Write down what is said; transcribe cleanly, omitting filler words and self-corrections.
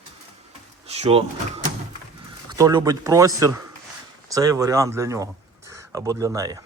Що хто любить простір, цей варіант для нього або для неї.